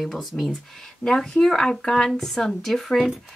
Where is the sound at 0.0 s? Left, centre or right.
Centre.